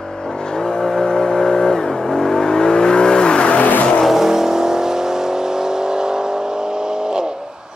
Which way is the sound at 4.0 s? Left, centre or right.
Centre.